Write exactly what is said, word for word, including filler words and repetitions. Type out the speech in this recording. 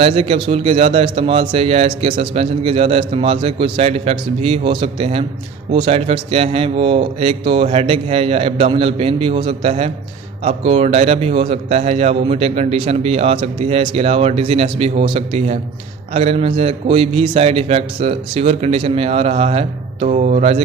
राइज़ेक capsule के ज़्यादा इस्तेमाल से या इसके सस्पेंशन के ज़्यादा इस्तेमाल से कुछ साइड इफ़ेक्ट्स भी हो सकते हैं। वो साइड इफ़ेक्ट्स क्या हैं? वो एक तो हेडेक है या एब्डोमिनल पेन भी हो सकता है, आपको डायरिया भी हो सकता है या वोमिटिंग कंडीशन भी आ सकती है। इसके अलावा डिजीनेस भी हो सकती है। अगर इनमें से कोई भी side effects severe condition में आ रहा है तो राइज़ेक।